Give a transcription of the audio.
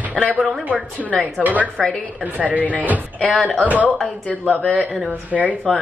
And I would only work 2 nights. I would work Friday and Saturday nights. And although I did love it and it was very fun,